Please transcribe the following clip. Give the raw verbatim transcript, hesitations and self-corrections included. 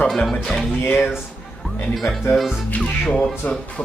Problem with any ears, any vectors, be sure to put